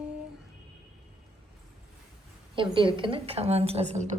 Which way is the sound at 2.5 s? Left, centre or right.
Centre.